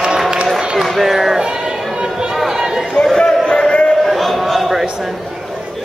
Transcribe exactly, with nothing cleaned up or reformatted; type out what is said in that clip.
Oh, is there. Come on, Bryson.